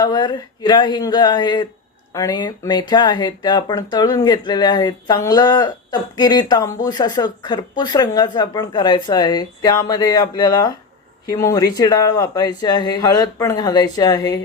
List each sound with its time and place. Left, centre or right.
0.0 s speech: centre